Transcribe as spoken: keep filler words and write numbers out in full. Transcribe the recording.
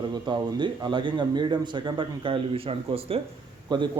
జరుగుతూ ఉంది. అలాగే ఇంకా మీడియం సెకండ్ రకం కాయల విషయానికి వస్తే కొద్ది.